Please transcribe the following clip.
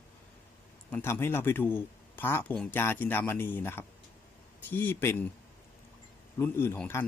มันทำให้เราไปดูพระผงจาจินดามณีนะครับ ที่เป็น รุ่นอื่นของท่าน